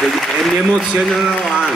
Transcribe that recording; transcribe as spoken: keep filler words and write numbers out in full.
E mi emozionerò anche.